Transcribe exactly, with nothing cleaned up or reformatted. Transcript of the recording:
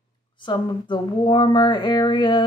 Some of the warmer areas.